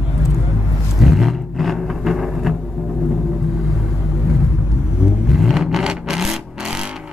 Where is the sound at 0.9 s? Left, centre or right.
Centre.